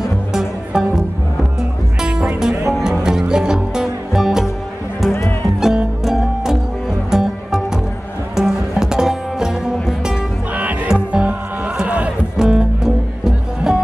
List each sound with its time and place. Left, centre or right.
0.0 s music: centre
2.0 s music: centre
5.6 s music: centre
10.5 s music: right
11.7 s a sound: right
12.4 s music: centre